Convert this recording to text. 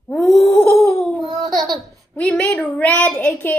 Whoa! We made red, aka.